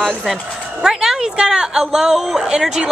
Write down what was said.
And right now he's got a low energy